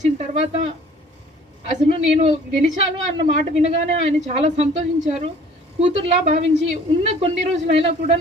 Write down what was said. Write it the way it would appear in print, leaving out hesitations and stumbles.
తర్వాత అసలు నేను గెలిచాను అన్న మాట వినగానే ఆయన చాలా సంతోషించారు. కూతుర్లా భావించి ఉన్న కొన్ని రోజులైనా కూడా.